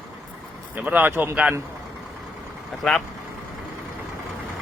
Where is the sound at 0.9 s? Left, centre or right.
Right.